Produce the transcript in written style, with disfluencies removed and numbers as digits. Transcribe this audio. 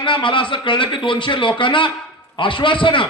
मला असं कळलं की 200 लोकांना आश्वासन.